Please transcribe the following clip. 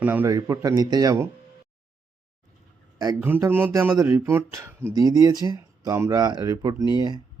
আমরা রিপোর্টটা নিতে যাব। 1 ঘন্টার মধ্যে আমাদের রিপোর্ট দিয়ে দিয়েছে। তো আমরা রিপোর্ট নিয়ে।